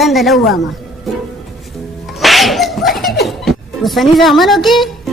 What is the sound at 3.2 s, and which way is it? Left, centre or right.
Speech, centre.